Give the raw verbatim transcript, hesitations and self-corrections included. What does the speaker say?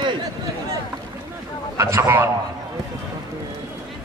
अच्छा बॉल।